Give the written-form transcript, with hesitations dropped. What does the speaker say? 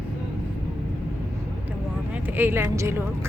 Devam et. Eğlenceli ol.